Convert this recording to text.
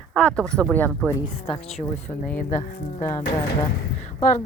А то просто бур'ян поріс, так чогось у неї, да. Ладно.